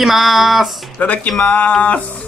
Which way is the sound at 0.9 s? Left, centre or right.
Left.